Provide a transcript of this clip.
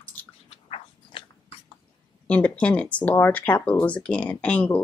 Independence, large capitals again, angle.